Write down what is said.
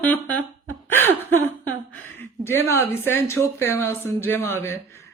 Cem abi sen çok fenasın Cem abi.